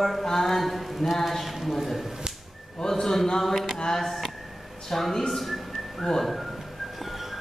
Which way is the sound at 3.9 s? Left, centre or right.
Centre.